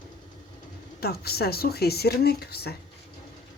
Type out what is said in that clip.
Так, все, сухий сірник, все.